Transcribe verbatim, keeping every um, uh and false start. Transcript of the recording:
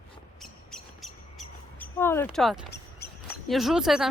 Ale czad. Nie rzucaj tam.